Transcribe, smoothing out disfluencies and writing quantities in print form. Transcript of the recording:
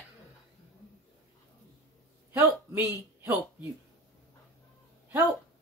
Help me help you. Help.